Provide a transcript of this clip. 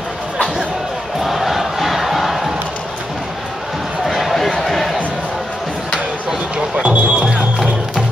39分。